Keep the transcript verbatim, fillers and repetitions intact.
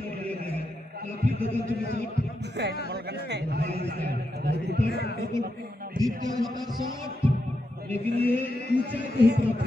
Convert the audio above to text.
लिया गया है, काफी गगनचुंबी शॉट बहुत ऊपर, बिल्कुल डीप किया वहां पर शॉट, लेकिन ये ऊंचाई को ही प्राप्त।